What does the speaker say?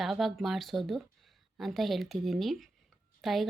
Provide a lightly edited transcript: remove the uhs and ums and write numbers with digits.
ಯಾವಾಗ ಮಾಡಿಸೋದು ಅಂತ ಹೇಳ್ತಿದ್ದೀನಿ. ತಾಯಿ.